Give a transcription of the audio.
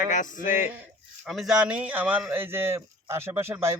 আমি জানি আমার এই যে আশেপাশের ভাই।